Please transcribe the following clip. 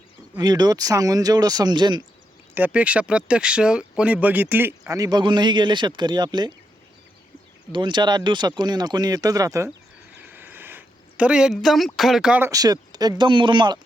व्हिडिओत सांगून जेवढं समजेन त्यापेक्षा प्रत्यक्ष कोणी बघितली आणि बघूनही गेले शेतकरी आपले, 2-4-8 दिवसात कोणी ना कोणी येतच राहतं. तर एकदम खडकाळ शेत, एकदम मुरमाळ.